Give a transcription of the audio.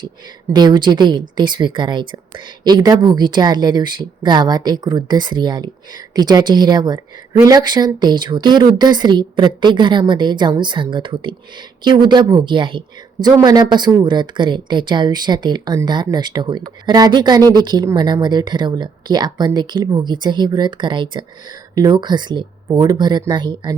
देव जे देईल ते स्वीकारायचं. एकदा भोगीच्या आदल्या दिवशी गावात एक वृद्ध स्त्री आली. तिच्या चेहऱ्यावर विलक्षण तेज होते. ती वृद्ध स्त्री प्रत्येक घरामध्ये जाऊन सांगत होती की उद्या भोगी आहे, जो मनापासून व्रत करेल त्याच्या आयुष्यातील अंधार नष्ट होईल. राधिकाने देखील मनामध्ये ठरवलं की आपण देखील भोगीचं हे व्रत करायचं. लोक हसले, पोट भरत नाही आणि.